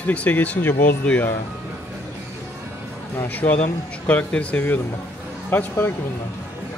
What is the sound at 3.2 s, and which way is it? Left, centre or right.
Speech, left.